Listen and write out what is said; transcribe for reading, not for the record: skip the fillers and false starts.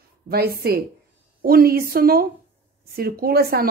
Vai ser uníssono, circula essa